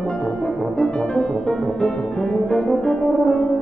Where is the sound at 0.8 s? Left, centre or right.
Centre.